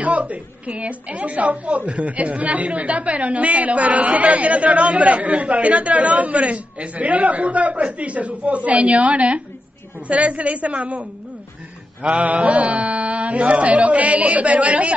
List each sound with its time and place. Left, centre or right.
0.0 s a woman's voice: right
12.0 s mantra: right
12.3 s a woman's voice: right